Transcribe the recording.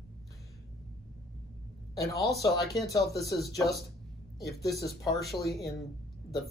And also, I can't tell if this is just, if this is partially in the